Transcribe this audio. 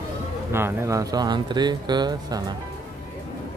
Nah, ini langsung antri ke sana.